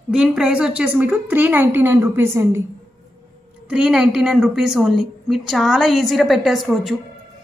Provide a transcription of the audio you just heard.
దీని ప్రైస్ వచ్చేసి మీకు 399 రూపీస్ అండి. 399 rupees only. మీరు చాలా ఈజీగా పెట్టేసుకోవచ్చు.